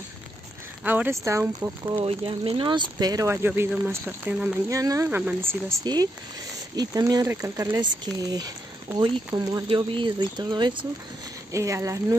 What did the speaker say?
Ahora está un poco ya menos, pero ha llovido más fuerte en la mañana, ha amanecido así. Y también recalcarles que hoy, como ha llovido y todo eso, a las 9.